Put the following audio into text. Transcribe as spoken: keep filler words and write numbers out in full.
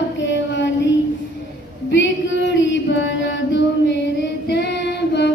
के वाली, बिगड़ी बना दो मेरे तैबा।